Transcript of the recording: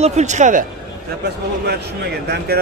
Pul chiqadi. Zapas balonlar tushmagan. Damkara.